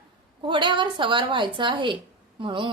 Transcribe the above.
घोड्यावर सवार व्हायचं आहे, म्हणून.